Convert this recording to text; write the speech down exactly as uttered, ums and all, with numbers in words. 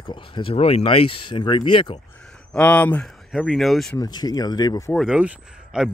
It's a really nice and great vehicle. Um, everybody knows from the, you know, the day before, those I